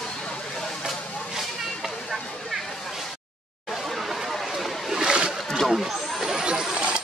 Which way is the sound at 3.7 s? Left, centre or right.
Centre.